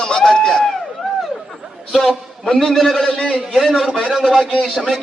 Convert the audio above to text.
ಮಾತಾಡ್ತೀಯ. ಸೊ ಮುಂದಿನ ದಿನಗಳಲ್ಲಿ ಏನ್ ಅವ್ರು ಬಹಿರಂಗವಾಗಿ ಕ್ಷಮೆ.